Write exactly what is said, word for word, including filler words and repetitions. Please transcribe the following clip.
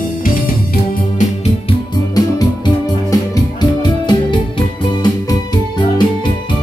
(no speech)